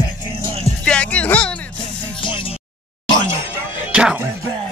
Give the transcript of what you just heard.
Stacking hundreds. Counting.